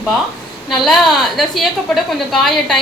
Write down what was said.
நல்லா இதை சீயக்கப்பட கொஞ்சம் காய டைம்.